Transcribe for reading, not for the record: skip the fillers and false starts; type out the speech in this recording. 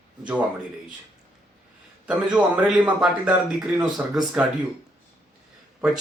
જોવા મળી રહી છે. તમે જો અમરેલીમાં પાટીદાર દીકરીનો સરઘસ કાઢ્યું.